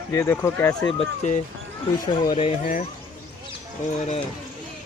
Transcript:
ये देखो कैसे बच्चे खुश हो रहे हैं और।